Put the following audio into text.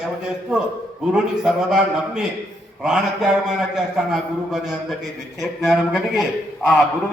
సేవ చేస్తూ గురువుని సర్వదా నమ్మి ప్రాణత్యాగమైన చేస్తాను ఆ గురువు అనే అంతటి నిశ్చయ జ్ఞానం కలిగి ఆ గురువు.